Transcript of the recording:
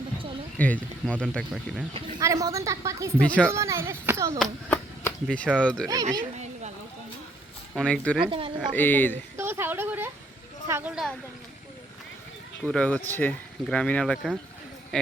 এই যে মদন টাক পাখিরা। আরে মদন টাক পাখি চলো নাইলে চলো। বিশাল দূরে, অনেক দূরে। আর এই যে তো ছাগলটা করে ছাগলটা পুরো হচ্ছে গ্রামীণ এলাকা।